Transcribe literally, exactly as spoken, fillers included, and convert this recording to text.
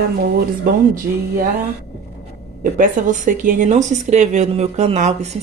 Amores, bom dia. Eu peço a você que ainda não se inscreveu no meu canal, que se